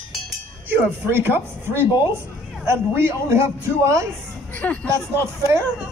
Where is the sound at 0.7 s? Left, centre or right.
Right.